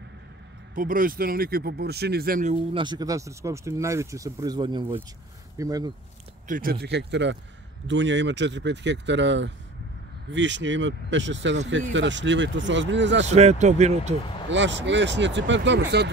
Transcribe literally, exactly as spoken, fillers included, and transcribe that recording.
Po broju stanovnika i po površini zemlje u našoj katastarskoj opštini najveće sa proizvodnjom voća. Ima jedno tri četiri hektara dunja, ima četiri pet hektara višnje, ima pet, šest, sedam hektara šljiva i to su ozbiljne zasade. Sve je to bilo tu. Laš, lešnjaci, pa dobro, sad.